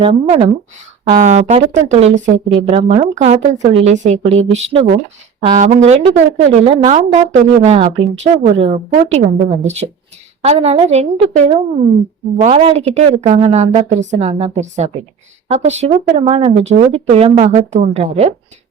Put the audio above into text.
பிரம்மனும் படைத்தல் தொழிலை செய்யக்கூடிய பிரம்மனும் காத்தல் தொழிலை செய்யக்கூடிய விஷ்ணுவும் அவங்க ரெண்டு பேருக்கும் இடையில நான் தான் பெரியவன் அப்படின்ற ஒரு போட்டி வந்துச்சு. அதனால ரெண்டு பேரும் வாதாடிக்கிட்டே இருக்காங்க, நான் தான் பெருசு, நான் தான் பெருசு அப்படின்னு. அப்ப சிவபெருமான் அங்க ஜோதி பிழம்பாக தோன்றாரு.